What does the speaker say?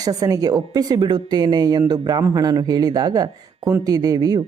ರಾಕ್ಷಸನಿಗೆ ಒಪ್ಪಿಸಿಬಿಡುತ್ತೇನೆ ಎಂದು ಬ್ರಾಹ್ಮಣನು ಹೇಳಿದಾಗ ಕುಂತಿದೇವಿಯು.